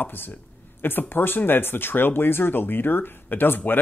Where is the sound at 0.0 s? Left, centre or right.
Left.